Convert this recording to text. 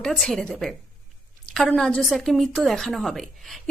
ছেড়ে দেবে, কারণ আর্য স্যারকে মৃত্যু দেখানো হবে।